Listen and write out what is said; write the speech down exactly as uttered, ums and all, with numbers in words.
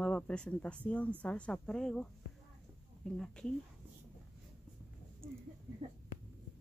Nueva presentación, salsa Prego. Ven aquí.